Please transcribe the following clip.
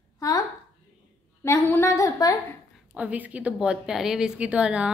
हाँ मैं हूँ ना घर पर। और विस्की तो बहुत प्यारी है, विस्की तो आराम।